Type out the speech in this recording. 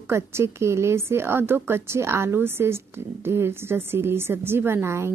कच्चे केले से और 2 कच्चे आलू से ढेर रसीली सब्जी बनाएंगे।